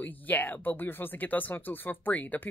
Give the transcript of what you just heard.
Yeah, but we were supposed to get those swimsuits for free. The